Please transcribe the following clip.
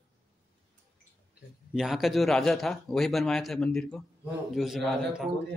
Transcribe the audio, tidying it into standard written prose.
यहाँ का जो राजा था वही बनवाया था मंदिर को, जो उस जमाने था।